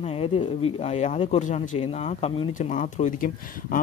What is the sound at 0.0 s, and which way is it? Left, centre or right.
Speech, left.